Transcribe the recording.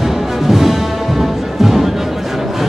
(no speech)